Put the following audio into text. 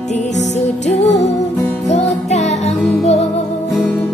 Di sudut kota Ambon.